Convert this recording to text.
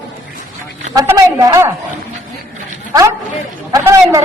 అర్థమైందా? అర్థమైందా?